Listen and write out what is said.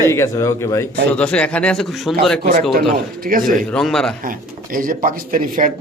ঠিক আছে ভাই, ওকে ভাই। তো দর্শক এখানে আছে খুব সুন্দর এক পিস কবুতর, ঠিক আছে, রং মারা। হ্যাঁ, এই যে পাকিস্তানি ফ্যাট।